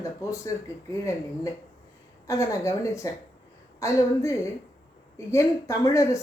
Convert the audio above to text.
அந்த போஸ்டருக்கு கீழே நின்று அதை நான் கவனித்தேன். அதில் வந்து என் தமிழரசு.